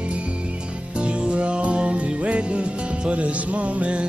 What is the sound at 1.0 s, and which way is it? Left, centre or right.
Music, right.